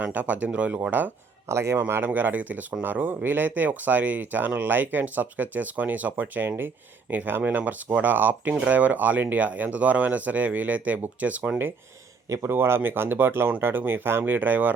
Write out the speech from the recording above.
అంట 18 రోజులు కూడా. అలాగే మా మేడం గారు అడిగి తెలుసుకున్నారు. వీలైతే ఒకసారి channel like and subscribe చేసుకొని సపోర్ట్ చేయండి. మీ ఫ్యామిలీ మెంబర్స్ కూడా opting driver all India ఎంత దూరం అయినా సరే వీలైతే బుక్ చేసుకోండి. ఇప్పుడు కూడా మీకు అందుబాటులో ఉంటాడు మీ ఫ్యామిలీ డ్రైవర్.